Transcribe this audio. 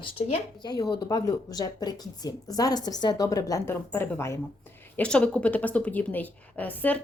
Ще є, я його добавлю вже при кінці. Зараз це все добре блендером перебиваємо. Якщо ви купите пастоподібний сир,